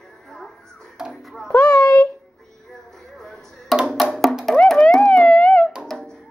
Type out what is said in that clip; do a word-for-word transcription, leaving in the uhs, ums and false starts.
Play. Woohoo!